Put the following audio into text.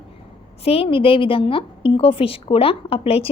Same ఇదే విధంగా ఇంకో ఫిష్ కూడా అప్లై.